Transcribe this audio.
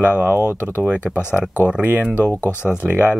Lado a otro, tuve que pasar corriendo, cosas legales.